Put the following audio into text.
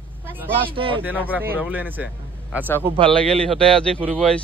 Class 10। 10ৰ পৰা ঘূৰাবলৈ আনিছে। আচ্ছা, খুব ভাল লাগিল, ইহঁতে আজি ঘূৰিব আহিছে।